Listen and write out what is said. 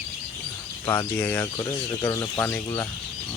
পা দিয়ে ইয়া করে, যার কারণে পানিগুলা।